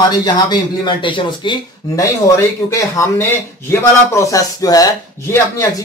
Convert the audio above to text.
यहाँ पे इंप्लीमेंटेशन उसकी नहीं हो रही, क्योंकि हमने ये वाला प्रोसेस जो है ये अपनी।